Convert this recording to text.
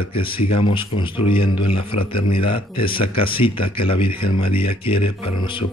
Que sigamos construyendo en la fraternidad esa casita que la Virgen María quiere para nuestro.